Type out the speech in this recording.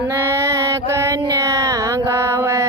कन्या गावे।